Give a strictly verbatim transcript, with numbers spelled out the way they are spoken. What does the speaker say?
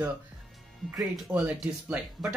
The great OLED display. But